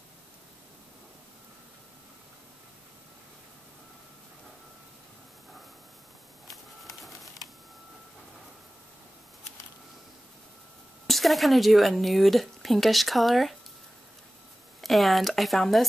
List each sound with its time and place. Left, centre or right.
11.1 s a woman's voice: centre
14.8 s a woman's voice: centre